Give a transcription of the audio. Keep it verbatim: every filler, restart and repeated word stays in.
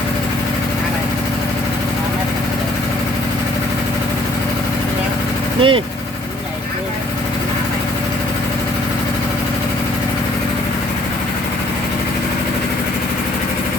นี่ ใหญ่เกิน